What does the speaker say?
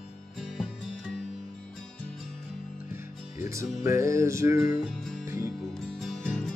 It's a measure of people.